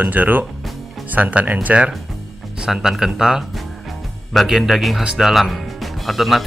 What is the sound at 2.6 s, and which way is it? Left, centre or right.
Speech, centre.